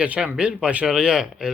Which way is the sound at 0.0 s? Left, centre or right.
Right.